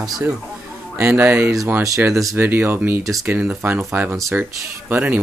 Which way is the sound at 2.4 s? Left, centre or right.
Right.